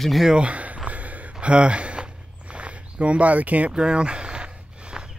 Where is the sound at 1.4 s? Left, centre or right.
Right.